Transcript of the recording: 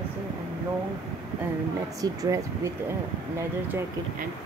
And long maxi dress with a leather jacket and.